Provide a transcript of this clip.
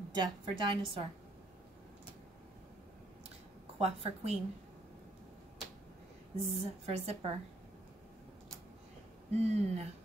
D for dinosaur. Q for queen. Z for zipper. N.